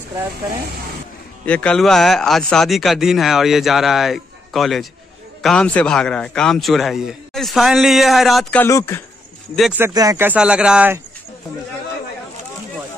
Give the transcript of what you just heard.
Subscribe करें। ये कलुआ है, आज शादी का दिन है और ये जा रहा है कॉलेज, काम से भाग रहा है, काम चोर है ये। फाइनली ये है रात का लुक, देख सकते हैं कैसा लग रहा है।